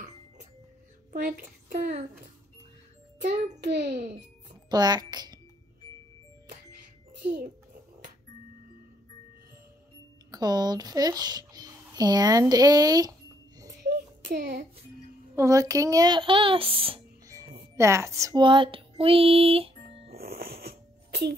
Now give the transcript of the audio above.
What's that? Stop it. Black. Sheep. Goldfish. And a looking at us. That's what we.